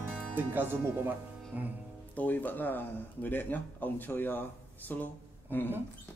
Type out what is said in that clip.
Tình ca du mục ông ạ. Ừ. Tôi vẫn là người đệm nhá, ông chơi solo. Ừ.